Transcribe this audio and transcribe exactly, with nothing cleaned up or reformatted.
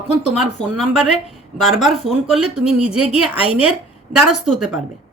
তখন তোমার ফোন নাম্বারে বারবার ফোন করলে তুমি নিজে গিয়ে আইনের দ্বারস্থ হতে পারবে।